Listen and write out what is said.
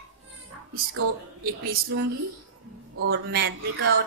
इसको एक पीस लूँगी और मैदे का और।